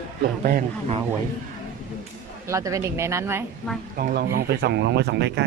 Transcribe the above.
ลงแป้งหาหวย เราจะเป็นหนึ่งในนั้นไหม ไม่ ลองไปส่องใกล้ๆ